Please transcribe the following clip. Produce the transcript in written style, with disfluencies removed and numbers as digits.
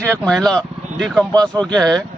एक महिला डिकम्पास हो गया है।